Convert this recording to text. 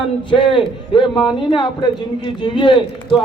છે એ માનીને આપણે જિંદગી જીવીએ તો.